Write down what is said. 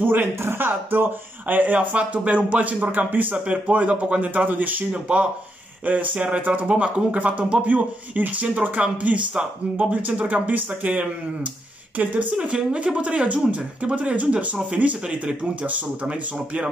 Pure entrato e ha fatto bene un po' il centrocampista, per poi dopo quando è entrato De Sciglio un po' si è arretrato un po', ma comunque ha fatto un po' più il centrocampista, un po' più il centrocampista che il terzino, che potrei aggiungere, sono felice per i tre punti, assolutamente, sono pienamente.